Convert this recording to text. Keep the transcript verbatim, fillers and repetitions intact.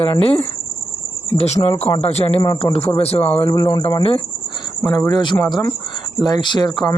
అండి. ఇంట్రెస్ట్ ఉన్న వాళ్ళు కాంటాక్ట్ చేయండి. మనం twenty four by seven అవైలబుల్లో ఉంటామండి. మన వీడియోస్ మాత్రం like, share, comment.